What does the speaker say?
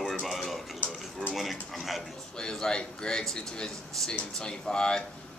Worry about it at all because if we're winning, I'm happy. Most players like Greg Situation 6 and 25.